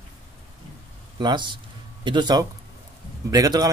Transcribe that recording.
Plus এইটো চাওক, ব্ৰেকেটৰ।